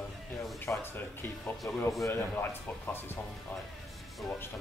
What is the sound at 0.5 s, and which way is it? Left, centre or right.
Speech, left.